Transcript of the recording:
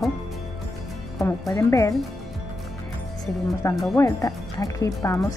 Como pueden ver, seguimos dando vuelta. Aquí vamos.